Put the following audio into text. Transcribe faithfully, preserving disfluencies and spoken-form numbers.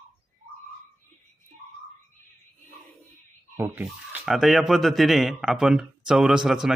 Okay, आता या पद्धतीने आपण चौरस रचना.